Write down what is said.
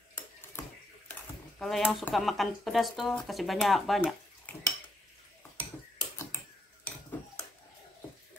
Kalau yang suka makan pedas tu, kasih banyak-banyak.